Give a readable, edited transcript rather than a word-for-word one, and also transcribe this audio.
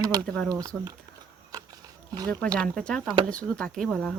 বলতে পারো ওষুধ। যদি কেউ জানতে চাও তাহলে শুধু তাকেই বলা হবে।